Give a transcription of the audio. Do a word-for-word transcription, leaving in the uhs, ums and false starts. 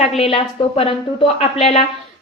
लागलेला असतो, परंतु तो आपल्याला.